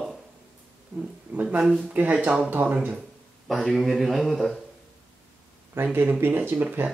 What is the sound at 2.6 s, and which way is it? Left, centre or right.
Speech, right.